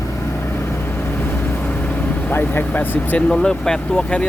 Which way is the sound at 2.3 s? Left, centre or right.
Left.